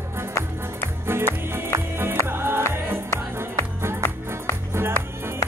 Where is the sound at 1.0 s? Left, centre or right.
Right.